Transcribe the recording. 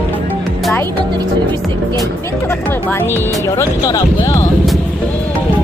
라이더들이 즐길 수 있게 이벤트 같은 걸 많이 열어주더라고요. 오.